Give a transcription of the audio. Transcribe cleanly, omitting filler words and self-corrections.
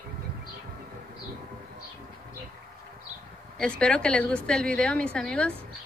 Espero que les guste el video, mis amigos.